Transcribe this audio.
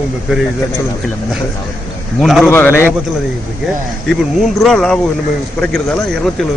பெரிய இதாக சொல்ல முடியும். 3 ரூபா விலையை லாபத்தில் அதிகம் இருக்கு. இப்போ 3 ரூபா லாபம் நம்ம குறைக்கிறதால 270.